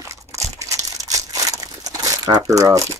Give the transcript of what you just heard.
After